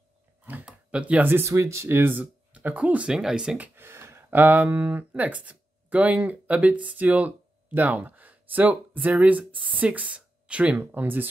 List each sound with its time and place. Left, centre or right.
0.7 s a sound: centre
1.3 s speech: right
2.1 s speech: right
3.1 s speech: centre
3.7 s a sound: right
4.3 s speech: right
10.8 s speech: right